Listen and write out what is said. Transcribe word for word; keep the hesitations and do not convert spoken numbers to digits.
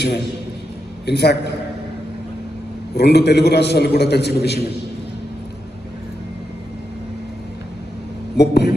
విషయమే. ఇన్ఫ్యాక్ట్ రెండు తెలుగు రాష్ట్రాలు కూడా తెలిసిన విషయమే. ముప్పై.